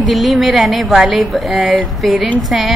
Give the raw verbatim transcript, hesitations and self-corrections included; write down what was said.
दिल्ली में रहने वाले पेरेंट्स हैं।